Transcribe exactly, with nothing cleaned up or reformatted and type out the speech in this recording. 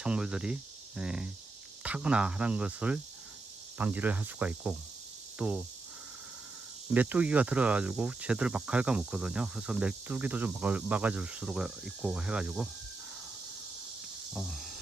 작물들이 예, 타거나 하는 것을 방지를 할 수가 있고, 또 메뚜기가 들어가지고 쟤들 막 갉아먹거든요. 그래서 메뚜기도 좀 막아, 막아줄 수가 있고 해가지고 어.